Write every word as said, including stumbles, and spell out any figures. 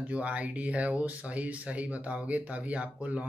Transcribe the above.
जो आईडी है वो सही सही बताओगे तभी आपको लोन।